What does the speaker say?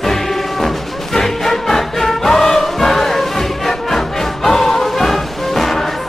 (no speech)